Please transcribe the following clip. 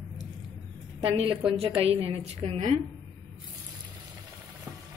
தண்ணியில் கொஞ்சம் கை நினச்சிக்கோங்க.